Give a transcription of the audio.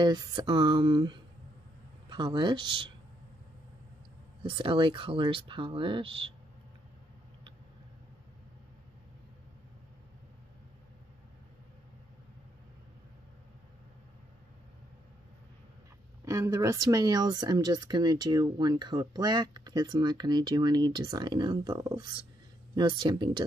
This polish, this LA Colors polish. And the rest of my nails, I'm just going to do one coat black because I'm not going to do any design on those. No stamping.